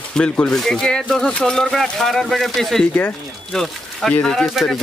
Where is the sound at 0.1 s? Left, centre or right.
Centre.